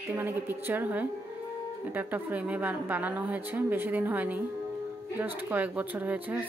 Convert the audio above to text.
মানে কি পিকচার হয়। এটা একটা ফ্রেমে বানানো হয়েছে, বেশি দিন হয়নি, জাস্ট কয়েক বছর হয়েছে।